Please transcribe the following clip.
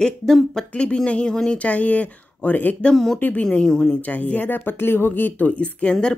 एकदम पतली भी नहीं होनी चाहिए और एकदम मोटी भी नहीं होनी चाहिए। ज़्यादा पतली होगी तो इसके अंदर